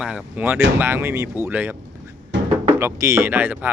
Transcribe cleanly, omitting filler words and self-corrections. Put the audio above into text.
มากครับหัวเดิมบางไม่มีผุเลยครับ ล็อกกี้ได้สภาพ